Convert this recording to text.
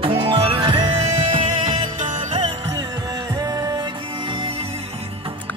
मरने तलक रहेगी।